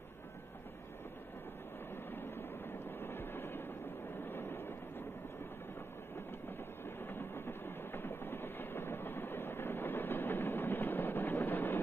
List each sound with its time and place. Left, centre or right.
3.0 s train: left
6.8 s train: left